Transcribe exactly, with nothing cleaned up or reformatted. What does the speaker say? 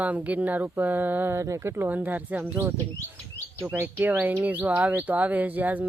આમ ગિરનાર ઉપર ને કેટલો અંધાર છે, આમ જુઓ તમે તો કાંઈ કહેવાય નહીં. જો આવે તો આવે હજી આજ.